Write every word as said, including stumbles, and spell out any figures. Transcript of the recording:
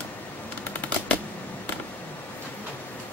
(no speech)